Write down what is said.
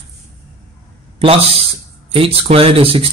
Plus 8 squared is